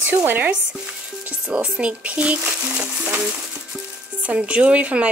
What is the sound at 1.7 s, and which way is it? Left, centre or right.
Speech, right.